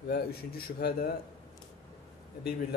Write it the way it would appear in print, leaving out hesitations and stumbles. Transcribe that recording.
Və üçüncü şübhə də bir-birlərini.